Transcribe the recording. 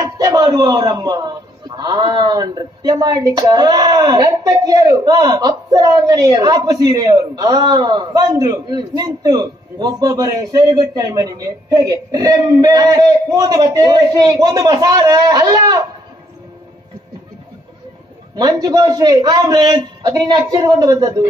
ನೃತ್ಯ ಮಾಡುವವರಮ್ಮ. ನೃತ್ಯ ಮಾಡ್ಲಿಕ್ಕ ನರ್ತಕಿಯರು, ಅಪ್ಸರಾಂಗನೆಯರು, ಸೀರೆಯವರು ಬಂದ್ರು ನಿಂತು ಒಬ್ಬೊಬ್ಬರ ಹೆಸರು ಗೊತ್ತಾಯ್ಮ ನಿಂಗೆ? ಹೇಗೆ? ರೆಂಬೆ, ಒಂದು ಬತ್ತೆ, ಒಂದು ಮಸಾಲೆ ಅಲ್ಲ, ಮಂಜುಘೋಷೆ, ಆಮ್ಲೆಟ್. ಅದು ನಿನ್ನ ಅಚ್ಚರಿಕೊಂಡು ಬಂದದ್ದು.